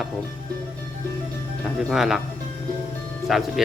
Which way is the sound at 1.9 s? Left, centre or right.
Centre.